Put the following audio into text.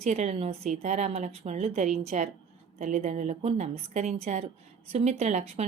చీరలను సీతారామ లక్ష్మణులు ధరించారు. తల్లిదండ్రులకు నమస్కరించారు. సుమిత్ర లక్ష్మణులు.